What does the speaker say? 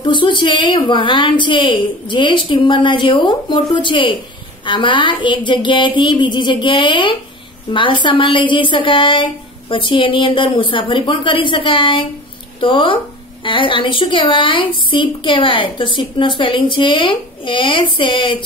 શું છે? વહાણ છે, જે સ્ટીમરના જેવું મોટું છે. આમાં એક જગ્યાએથી બીજી જગ્યાએ માલ સામાન લઈ જઈ શકાય, પછી એની અંદર મુસાફરી પણ કરી શકાય. તો આને શું કહેવાય? શીપ કહેવાય. તો શીપનો સ્પેલિંગ છે SH.